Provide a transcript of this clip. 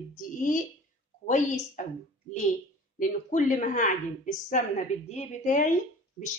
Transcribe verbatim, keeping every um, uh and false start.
الدقيق كويس قوي. ليه؟ لأن كل ما هعجن السمنة بالدقيق بتاعي مش.